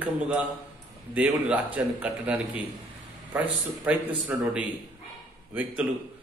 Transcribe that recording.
దేవుని రాజ్యాన్ని కట్టడానికి ప్రయత్నిస్తున్నటువంటి వ్యక్తులు.